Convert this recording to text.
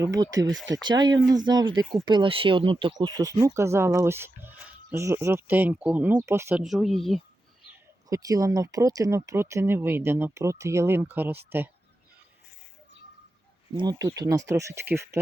Роботи вистачає в нас завжди. Купила ще одну таку сосну, казала, ось жовтеньку. Ну, посаджу її. Хотіла навпроти, навпроти не вийде, навпроти ялинка росте. Ну, тут у нас трошечки вперед.